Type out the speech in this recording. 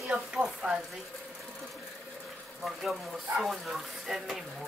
Yo po fazi. Mo yo mo sono semi mo.